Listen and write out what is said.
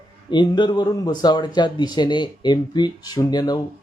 इंदोरवरून भुसावळच्या दिशेने MP 09.